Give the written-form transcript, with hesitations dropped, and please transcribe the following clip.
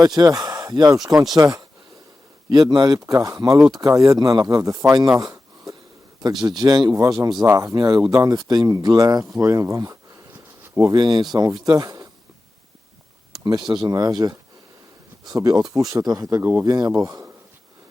Słuchajcie, ja już kończę. Jedna rybka malutka, jedna naprawdę fajna. Także dzień uważam za w miarę udany w tej mgle. Powiem Wam, łowienie niesamowite. Myślę, że na razie sobie odpuszczę trochę tego łowienia, bo